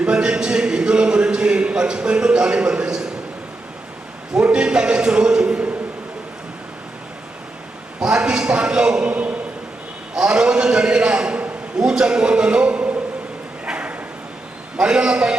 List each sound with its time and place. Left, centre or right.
0.0 s a man's voice: centre
4.5 s a man's voice: centre
7.9 s a man's voice: centre
13.7 s bow-wow: right
14.8 s a man's voice: centre